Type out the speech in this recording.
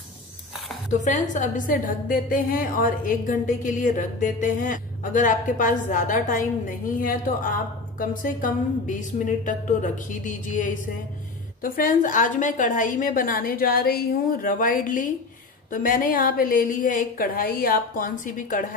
तो फ्रेंड्स, अब इसे ढक देते हैं और 1 घंटे के लिए रख देते हैं। अगर आपके पास ज़्यादा टाइम नहीं है तो आप कम से कम 20 मिनट तक तो रख ही दीजिए इसे। तो फ्रेंड्स, आज मैं कढ़ाई में बनाने जा रही हूँ रवा इडली। तो मैंने यहाँ पे ले ली है एक कढ़ाई, आप कौन सी भी कढ़ाई।